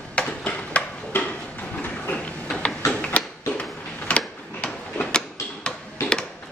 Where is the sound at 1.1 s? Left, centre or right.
Left.